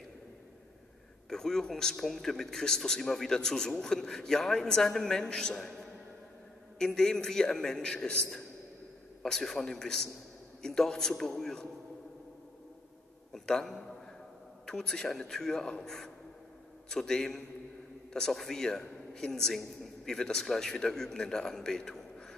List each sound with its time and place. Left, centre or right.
1.3 s a man's voice: centre
13.3 s a man's voice: centre